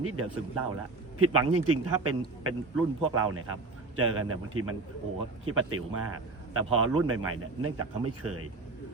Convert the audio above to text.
นิดเดียวซึมเศร้าแล้วผิดหวังจริง ๆ ถ้าเป็นรุ่นพวกเราเนี่ยครับเจอกันเนี่ยบางทีมันโอ้โหขี้ประติ๋วมาก แต่พอรุ่นใหม่ๆเนี่ยเนื่องจากเขาไม่เคย